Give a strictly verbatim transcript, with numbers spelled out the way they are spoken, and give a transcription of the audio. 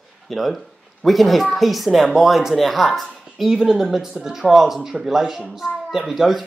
You know, we can have peace in our minds and our hearts, even in the midst of the trials and tribulations that we go through.